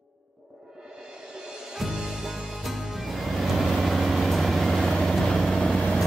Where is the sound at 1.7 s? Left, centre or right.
Centre.